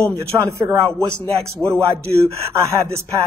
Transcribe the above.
You're trying to figure out what's next. What do I do? I have this passion.